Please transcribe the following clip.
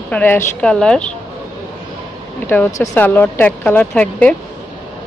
আপনার ash colour, এটা হচ্ছে সালোয়ারটা এক কালার থাকবে।